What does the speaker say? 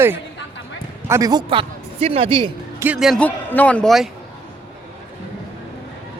ไอพี่ฟุกปัก10 นาทีคิดเรียนฟุกนอนบ่อย